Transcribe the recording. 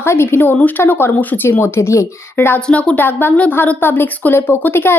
হয় বিভিন্ন অনুষ্ঠান ও কর্মসূচির মধ্যে দিয়েই। রাজনগর ডাকবাংলো ভারত পাবলিক স্কুলের পক্ষ থেকে।